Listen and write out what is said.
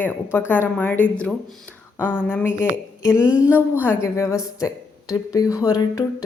ಉಪಕಾರ ಮಾಡಿದರು. ನಮಗೆ ಎಲ್ಲವೂ ಹಾಗೆ ವ್ಯವಸ್ಥೆ, ಟ್ರಿಪ್ಪಿಗೆ ಹೊರಟು.